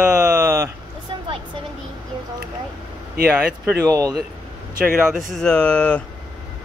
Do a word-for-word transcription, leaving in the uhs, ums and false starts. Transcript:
Uh, This one's like seventy years old, right? Yeah, it's pretty old. Check it out. This is a.